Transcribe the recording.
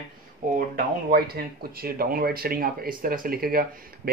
और down white है, कुछ down white shading आप इस तरह से लिखेगा।